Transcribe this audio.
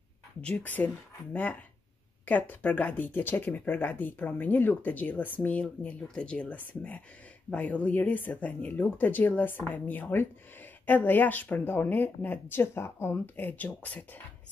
Gjyksin me këtë përgatitje që kemi përgatit, pra me një lugë të gjellës miell, një lugë të gjellës me vaj ulliri dhe një lugë të gjellës me mjaltë, edhe ja shpërndoni në gjitha anët e gjoksit.